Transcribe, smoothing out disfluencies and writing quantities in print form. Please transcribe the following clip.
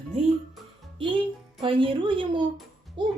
І паніруємо у